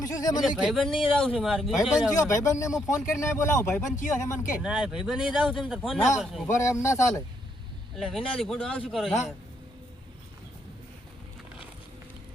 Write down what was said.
શું છે મને કે? ભાઈબંધ નહીં જાવ છે મારે, બીજું ભાઈબંધ ચિયો? ભાઈબંધ ને હું ફોન કરીને બોલાવું. ભાઈબંધ ચિયો છે મને કે. ના, ભાઈબંધ નહીં જાવ, તમે ફોન ના કરશો. ના ઉભા રહે, એમ ના ચાલે. એટલે વિનાદી ફોટો આવશું કરો ના. યાર.